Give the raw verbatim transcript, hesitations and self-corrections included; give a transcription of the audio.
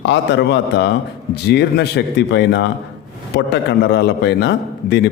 ఆ తర్వాత జీర్ణశక్తి పైన, పొట్ట కండరాలపైన దీని.